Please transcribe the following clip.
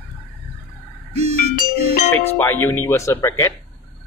Fixed by universal bracket.